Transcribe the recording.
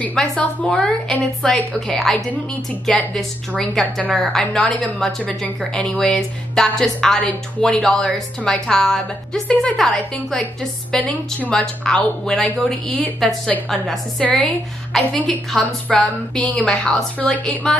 Myself more, and it's like, okay, I didn't need to get this drink at dinner. I'm not even much of a drinker anyways. That just added $20 to my tab. Just things like that. I think like just spending too much out when I go to eat, that's like unnecessary. I think it comes from being in my house for like 8 months.